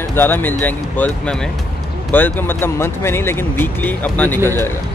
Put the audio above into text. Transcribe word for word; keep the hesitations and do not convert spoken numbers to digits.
ज़्यादा मिल जाएंगी बल्क में हमें। बल्क में मतलब मंथ में नहीं, लेकिन वीकली अपना निकल जाएगा।